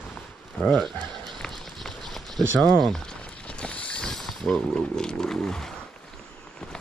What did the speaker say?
All right. Fish on. Whoa, whoa, whoa, whoa, whoa.